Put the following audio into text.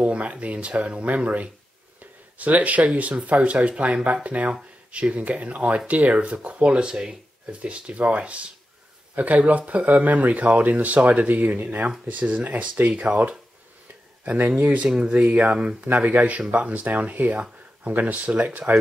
Format the internal memory. So let's show you some photos playing back now so you can get an idea of the quality of this device. Okay, well I've put a memory card in the side of the unit now. This is an SD card. And then using the navigation buttons down here, I'm going to select